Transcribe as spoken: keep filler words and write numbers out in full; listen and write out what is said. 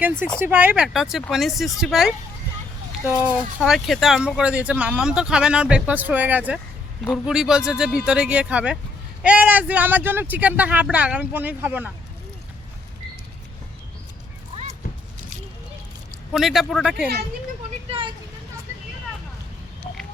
Chicken sixty five, একটা হচ্ছে পনির sixty five. তো সবাই খেতে আরম্ভ করে দিয়েছে। মামাম তো খাবে না, ব্রেকফাস্ট হয়ে গেছে। গুড়গুড়ি বলছে যে ভিতরে গিয়ে খাবে। এ রাজদীপ, আমার জন্য চিকেনটা হাফ রাখ, আমি পনির খাবো না। পনিরটা পুরোটা খেয়ে নে।